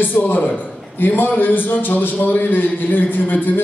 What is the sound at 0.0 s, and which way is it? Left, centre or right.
A man's voice, left.